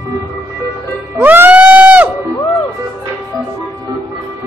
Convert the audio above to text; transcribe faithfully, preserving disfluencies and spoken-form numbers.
Woo!